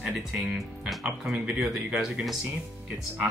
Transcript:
Editing an upcoming video that you guys are gonna see. It's